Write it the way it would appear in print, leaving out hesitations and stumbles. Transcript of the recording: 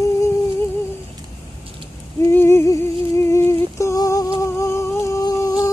いた。